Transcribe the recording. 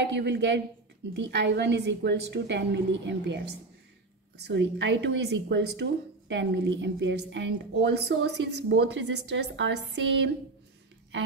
You will get the I1 is equals to 10 milliamperes. Sorry, I2 is equals to 10 milliamperes. And also, since both resistors are same